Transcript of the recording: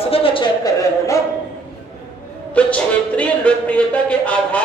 का चयन कर रहे हो ना, तो क्षेत्रीय लोकप्रियता के आधार।